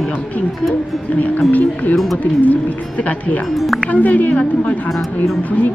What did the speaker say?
연핑크, 그다음에 약간 핑크 이런 것들이 좀 믹스가 돼요. 샹들리에 같은 걸 달아서 이런 분위기.